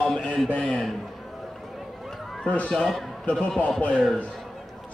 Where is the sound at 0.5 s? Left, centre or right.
Left.